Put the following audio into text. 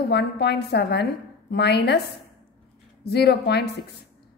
1.7 minus 0.6.